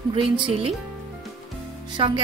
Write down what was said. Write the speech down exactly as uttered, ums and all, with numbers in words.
Green chilli, সঙ্গে।